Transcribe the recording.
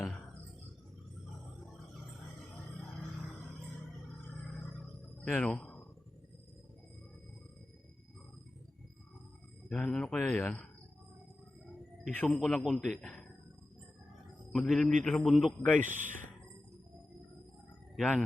Yan oh. Yan, ano kaya yan? I-zoom ko ng konti. Madilim dito sa bundok, guys. Yan.